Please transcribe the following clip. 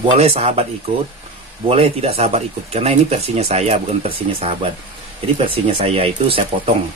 Boleh sahabat ikut, boleh tidak sahabat ikut. Karena ini versinya saya, bukan versinya sahabat. Jadi versinya saya itu saya potong.